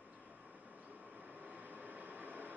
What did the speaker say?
(no speech)